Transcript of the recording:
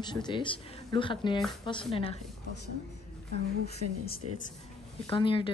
Jumpsuit is. Lou gaat nu even passen, daarna ga ik passen. Maar hoe fun is dit? Je kan hier de